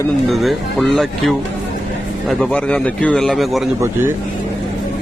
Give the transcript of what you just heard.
இருந்தது ஃபுல்லாக கியூ. இப்போ பாருங்கள், அந்த கியூ எல்லாமே குறைஞ்சி போச்சு.